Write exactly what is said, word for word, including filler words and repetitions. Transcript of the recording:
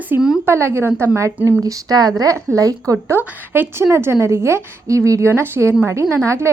Simple ಆಗಿರೋಂಥ mat ನಿಮ್ಗೆ ಇಷ್ಟ ಆದರೆ ಲೈಕ್ ಕೊಟ್ಟು ಹೆಚ್ಚಿನ ಜನರಿಗೆ ಈ ವಿಡಿಯೋನ ಶೇರ್ ಮಾಡಿ. ನಾನು ಆಗಲೇ.